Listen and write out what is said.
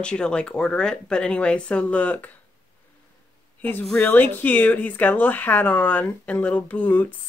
You to like order it. But anyway, so look. He's really cute. He's got a little hat on and little boots.